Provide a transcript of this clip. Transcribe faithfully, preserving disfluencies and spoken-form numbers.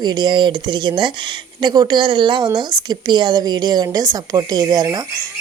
Video എടുത്തിരിക്കുന്നത്. എന്റെ കൂട്ടുകാരെല്ലാം ഒന്ന് സ്കിപ്പ് ചെയ്യാതെ വീഡിയോ കണ്ട് സപ്പോർട്ട് ചെയ്ത് തരണം.